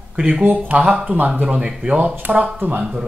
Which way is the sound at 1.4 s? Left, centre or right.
Right.